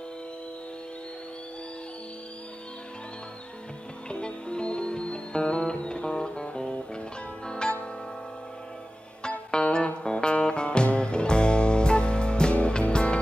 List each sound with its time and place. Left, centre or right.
4.1 s music: left
9.5 s music: left